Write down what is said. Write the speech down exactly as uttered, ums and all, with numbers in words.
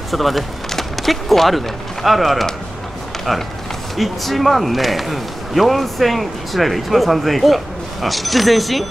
ちょっと待って、結構あるね。あるあるあるある。いちまんね、よんせんしないぐらい、いちまんさんぜんいくら。で全身？